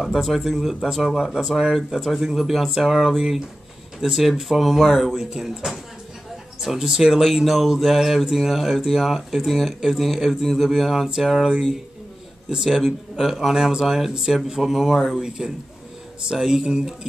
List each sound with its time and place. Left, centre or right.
0.0 s a man's voice: centre